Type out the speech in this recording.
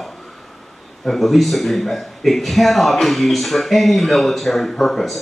Of the lease agreement, it cannot be used for any military purpose.